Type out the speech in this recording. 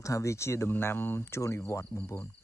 ថាវាជាដំណាំចូលនិវត្តន៍បងប្អូន។